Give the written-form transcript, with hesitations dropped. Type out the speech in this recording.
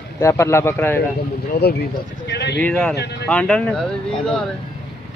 تے ایہہ پرلا بکرا جیہڑا؟ اوہدا 20,000۔ 20,000۔ آنڈل نیں؟ 20,000۔